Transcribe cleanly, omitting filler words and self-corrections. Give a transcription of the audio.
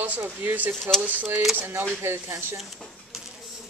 Also abused and killed the slaves, and nobody paid attention.